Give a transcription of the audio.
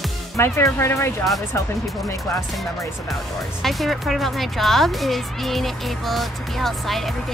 My favorite part of my job is helping people make lasting memories of the outdoors. My favorite part about my job is being able to be outside every day.